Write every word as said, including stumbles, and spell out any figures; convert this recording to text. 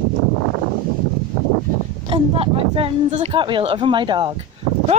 And that, my friends, is a cartwheel over my dog.